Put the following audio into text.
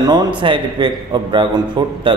Known side effect of dragon fruit, the